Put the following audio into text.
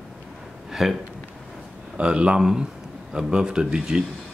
Had a lump above the digit.